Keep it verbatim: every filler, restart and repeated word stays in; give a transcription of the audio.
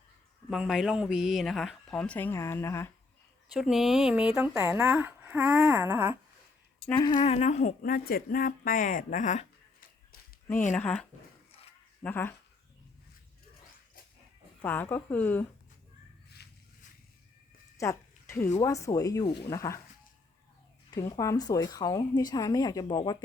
บางใบล่องวีนะคะ พร้อมใช้งานนะคะ ชุดนี้มีตั้งแต่หน้าห้านะคะ หน้าห้าหน้าหกหน้าเจ็ดหน้าแปดนะคะ นี่นะคะ นะคะ ฝาก็คือ จัดถือว่าสวยอยู่นะคะ ถึงความสวยเขานิชาไม่อยากจะบอกว่า